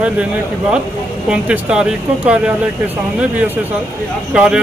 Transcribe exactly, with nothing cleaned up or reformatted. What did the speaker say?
लेने की बात उनतीस तारीख को कार्यालय के सामने B S S कार्यालय।